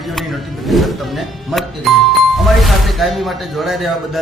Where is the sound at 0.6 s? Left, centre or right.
Centre.